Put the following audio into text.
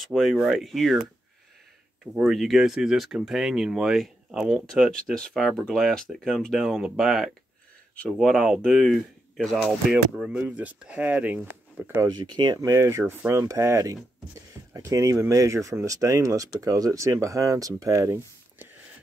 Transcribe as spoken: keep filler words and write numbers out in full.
Way right here to where you go through this companionway. I won't touch this fiberglass that comes down on the back. So what I'll do is I'll be able to remove this padding, because you can't measure from padding. I can't even measure from the stainless because it's in behind some padding.